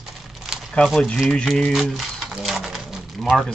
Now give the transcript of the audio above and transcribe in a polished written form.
A couple of Juju's, Marcus.